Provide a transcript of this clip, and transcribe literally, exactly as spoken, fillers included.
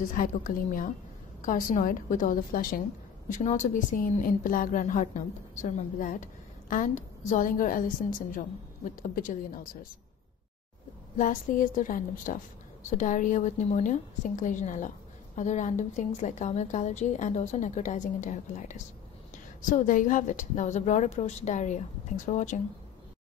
Hypokalemia, carcinoid with all the flushing, which can also be seen in pellagra and Hartnup, so remember that, and Zollinger-Ellison syndrome with a bajillion ulcers. Lastly is the random stuff. So diarrhea with pneumonia, think Legionella. Other random things like cow milk allergy and also necrotizing enterocolitis. So there you have it. That was a broad approach to diarrhea. Thanks for watching.